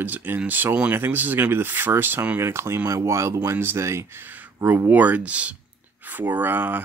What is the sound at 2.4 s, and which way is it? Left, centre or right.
Speech, right.